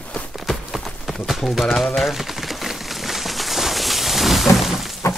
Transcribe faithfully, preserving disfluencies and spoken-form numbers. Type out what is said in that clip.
Let's pull that out of there.